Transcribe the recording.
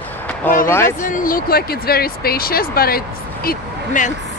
Well, it doesn't look like it's very spacious, but it meant.